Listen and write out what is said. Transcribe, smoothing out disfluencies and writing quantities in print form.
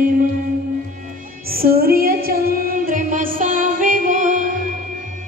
सूर्यचन्द्रमसाविव।